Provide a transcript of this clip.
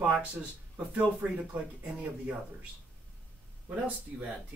Boxes, but feel free to click any of the others. What else do you add,